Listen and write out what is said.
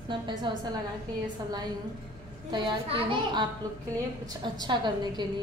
इतना पैसा वैसा लगा के ये सब लाई हूँ, तैयार की हूँ आप लोग के लिए कुछ अच्छा करने के लिए।